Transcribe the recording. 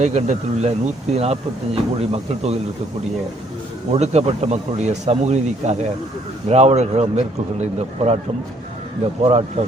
கண்டத்தில் உள்ள 145 கோடி மக்கள் தொகையில் இருக்கக்கூடிய ஒடுக்கப்பட்ட மக்களுடைய சமூக நீதிக்காக திராவிடர் கழகம் மேற்கொள்கின்ற இந்த போராட்டம்.